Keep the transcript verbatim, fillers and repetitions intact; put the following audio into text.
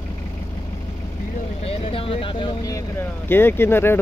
Cake कितना rate?